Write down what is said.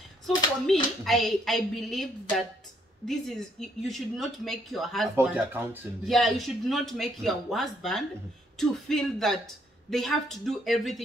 So for me, I believe that this is you should not make your husband about the accounts and yeah, you should not make your husband to feel that they have to do everything.